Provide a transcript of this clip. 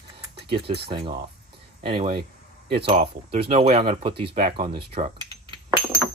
to get this thing off. Anyway, it's awful. There's no way I'm going to put these back on this truck.